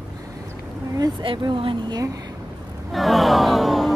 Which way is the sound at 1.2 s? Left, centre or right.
Right.